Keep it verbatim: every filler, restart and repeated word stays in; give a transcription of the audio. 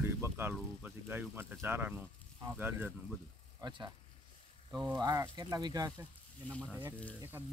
બકાલું, પછી ગાયો માટે ચારાનું, ઓકે. ગાજરનું બધું. અચ્છા, તો આ કેટલા વીઘા છે એના માટે એક એકાદ?